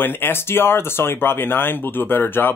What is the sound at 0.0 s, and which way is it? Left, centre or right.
Speech, left.